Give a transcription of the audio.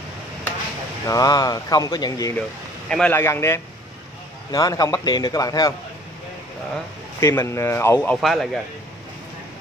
Nó không có nhận diện được. Em ơi lại gần đi em. Nó không bắt điện được các bạn thấy không? Đó. Khi mình ổ phá lại gần.